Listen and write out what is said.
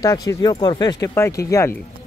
Τάξει δύο κορφές και πάει και για άλλη.